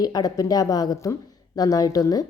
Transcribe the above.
അടപ്പിന്റെ ആ ഭാഗത്തും നന്നായിട്ടൊന്ന്.